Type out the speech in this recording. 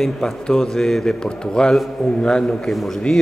Impactou de Portugal un ano que mos dio.